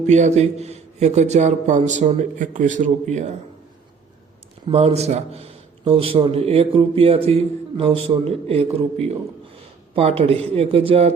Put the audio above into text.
રૂપિયાથી 1521 રૂપિયા. માણસા 901 રૂપિયાથી 901 રૂપિયો. પાટડી 1000.